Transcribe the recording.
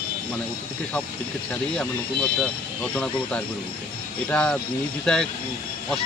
মানে অতীতকে সব স্মৃতিকে ছাড়িয়ে আমরা নতুন একটা রচনা করবো তাহিরপুরের বুকে। এটা নির্দ্বিধায়।